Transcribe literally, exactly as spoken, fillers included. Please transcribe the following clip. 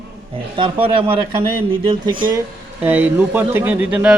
হ্যাঁ, তারপরে আমার এখানে নিডেল থেকে, এই লুপার থেকে নিডেল।